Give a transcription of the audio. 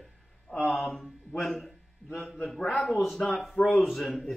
When the gravel is not frozen,